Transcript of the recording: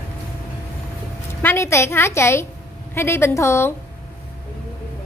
Mang đi tiệc hả chị? Hay đi bình thường?